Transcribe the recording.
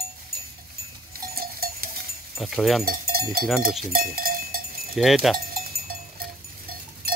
Pastoreando, vigilando siempre. Quieta.